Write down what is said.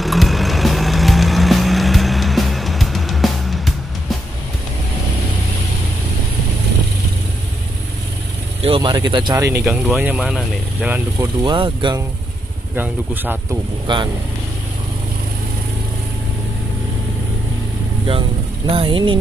Yuk, mari kita cari nih gang 2-nya mana nih. Jalan Dukuh 2, Gang Dukuh 1, bukan. Gang. Nah, ini.